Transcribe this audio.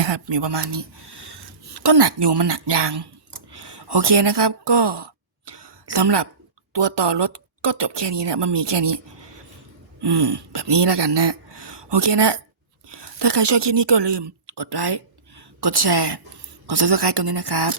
ครับมีประมาณนี้ ก็หนักอยู่มันหนักยาง โอเคนะครับ ก็ สำหรับตัวต่อรถก็จบแค่นี้นะมันมีแค่นี้ แบบนี้แล้วกันนะ โอเคนะ ถ้าใครชอบคลิปนี้ก็ลืมกดไลค์ กดแชร์ กด subscribe กันด้วยนะครับ